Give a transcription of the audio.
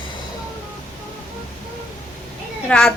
রাত।